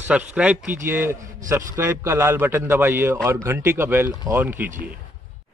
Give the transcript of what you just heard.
Subscribe कीजिए, subscribe का लाल button दबाइए और घंटी का बेल ऑन कीजिए।